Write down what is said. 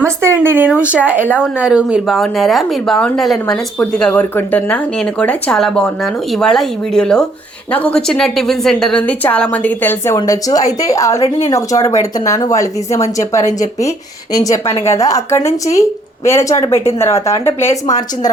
నమస్తే అండి, నేను ఉషా. ఎలా ఉన్నారు? మీరు బాగున్నారా? మీరు బాగుండాలని మనస్ఫూర్తిగా కోరుకుంటున్నా. నేను కూడా చాలా బాగున్నాను. ఇవాళ ఈ వీడియోలో నాకు ఒక చిన్న టిఫిన్ సెంటర్ ఉంది, చాలా మందికి తెలిసే ఉండొచ్చు. అయితే ఆల్రెడీ నేను ఒక చోట పెడుతున్నాను, వాళ్ళు తీసేయమని చెప్పారని చెప్పి నేను చెప్పాను కదా. అక్కడ నుంచి వేరే చోట పెట్టిన తర్వాత, అంటే ప్లేస్ మార్చిన తర్వాత.